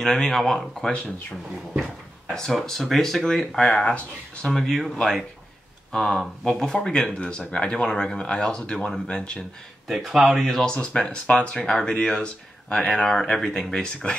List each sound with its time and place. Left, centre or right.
0.0 s speech: centre
2.3 s speech: centre
4.5 s speech: centre
6.4 s speech: centre
9.8 s speech: centre
10.6 s speech: centre